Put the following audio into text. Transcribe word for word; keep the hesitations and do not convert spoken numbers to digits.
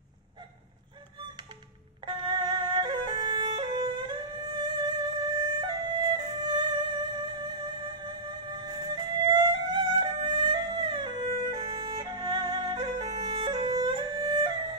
(no speech)